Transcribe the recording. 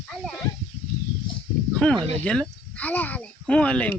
શું હાલે જેલે? હાલે હાલે. શું હાલે એમ?